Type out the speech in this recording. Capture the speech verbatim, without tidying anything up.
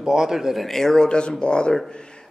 Bother, that an arrow doesn't bother.